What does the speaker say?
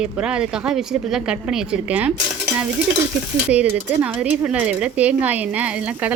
போகிறேன். அதுக்காக வெஜிடபிள் தான் கட் பண்ணி வச்சுருக்கேன். நான் வெஜிடபிள் சிப்ஸ் செய்கிறதுக்கு நான் வந்து ரீஃபண்ட் ஆயிலை விட தேங்காய் எண்ணெய் இல்லைனா கடலை.